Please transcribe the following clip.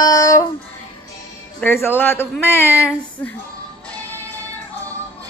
There's a lot of mess.